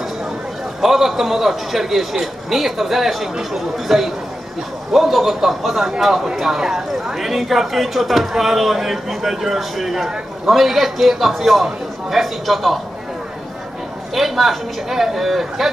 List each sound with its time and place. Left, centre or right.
0.7 s a man's voice: centre
14.1 s a man's voice: centre